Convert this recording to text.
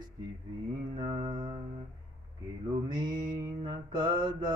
Divina que ilumina cada.